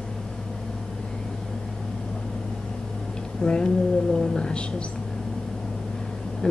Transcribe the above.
Right under the lower lashes.